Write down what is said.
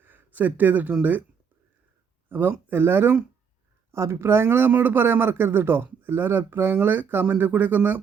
Set ചെയ്തിട്ടുണ്ട്. അപ്പം എല്ലാവരും അഭിപ്രായങ്ങൾ നമ്മളോട് പറയാൻ മറക്കരുത് കേട്ടോ. എല്ലാവരും അഭിപ്രായങ്ങൾ കമൻറ്റിൽ കൂടിയൊക്കെ ഒന്ന്.